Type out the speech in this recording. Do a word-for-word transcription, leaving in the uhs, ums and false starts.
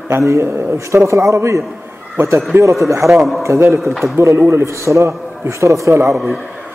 يعني يشترط العربية. وتكبيرة الإحرام كذلك، التكبيرة الأولى اللي في الصلاة يشترط فيها العربية.